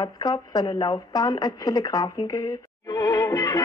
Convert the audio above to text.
Schwarzkopf seine Laufbahn als Telegrafengehilfe.